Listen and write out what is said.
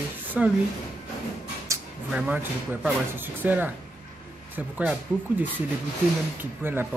Sans lui, vraiment, tu ne pourrais pas avoir ce succès-là. C'est pourquoi il y a beaucoup de célébrités même qui prennent la parole.